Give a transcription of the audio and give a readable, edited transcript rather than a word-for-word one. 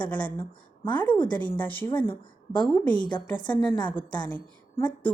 ಮಾಡುವುದರಿಂದ ಶಿವನು ಬಹುಬೇಗ ಪ್ರಸನ್ನನಾಗುತ್ತಾನೆ ಮತ್ತು.